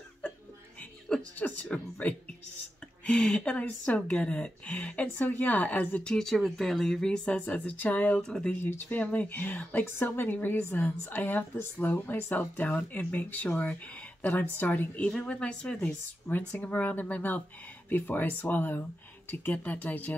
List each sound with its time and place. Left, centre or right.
1.4 s speech: left
6.0 s speech: centre; by 8.2 s left
8.2 s speech: centre
8.9 s a woman's voice: left
15.2 s speech: centre
16.3 s a woman's voice: left